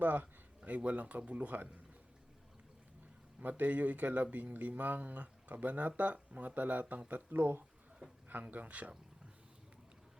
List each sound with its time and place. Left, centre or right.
0.0 s a sound: right
0.8 s speech: right
3.6 s speech: right
7.1 s speech: right
8.3 s speech: right